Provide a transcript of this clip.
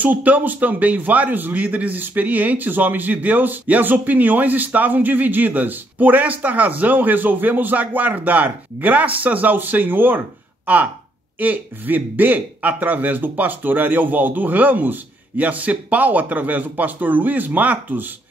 Consultamos também vários líderes experientes, homens de Deus, e as opiniões estavam divididas. Por esta razão, resolvemos aguardar. Graças ao Senhor, a EVB, através do pastor Ariovaldo Ramos, e a CEPAL, através do pastor Luiz Matos,